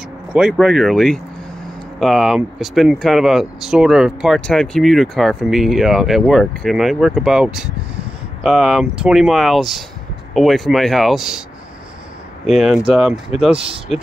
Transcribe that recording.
Quite regularly. It's been kind of a sort of part-time commuter car for me at work, and I work about 20 miles away from my house, and it